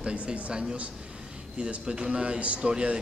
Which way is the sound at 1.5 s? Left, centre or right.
Right.